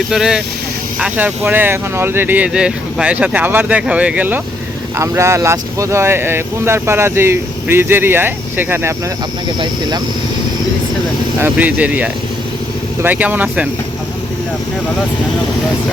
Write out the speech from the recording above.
ভিতরে আসার পরে এখন অলরেডি এই যে ভাইয়ের সাথে আবার দেখা হয়ে গেল। আমরা লাস্ট বোধ হয় কুন্দারপাড়া যেই ব্রিজ এরিয়ায়, সেখানে আপনাকে পাইছিলাম ব্রিজ এরিয়ায়। তো ভাই কেমন আছেন? আলহামদুলিল্লাহ, আপনি ভালো আছেন? আমি ভালো আছি।